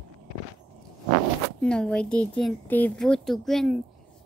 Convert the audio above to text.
No, I didn't. They vote to Granny.